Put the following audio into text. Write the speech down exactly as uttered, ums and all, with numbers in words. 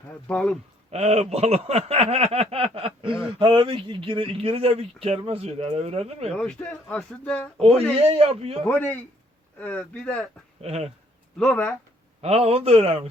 Ha, balım. He, balım. Hele bir İngiliz- İngilizce bir kelime söyle. Hele öğrendin mi? Ya işte aslında honey, O niye yapıyor? Honey e, bir de love. Ha, onu da öğrenmiş.